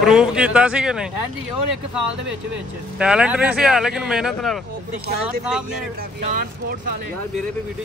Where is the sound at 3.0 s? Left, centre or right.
Centre.